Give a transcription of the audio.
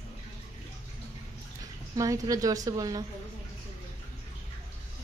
माही, थोड़ा जोर से बोलना।